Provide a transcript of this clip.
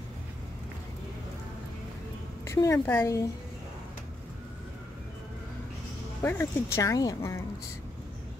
Come here, buddy. Where are the giant ones?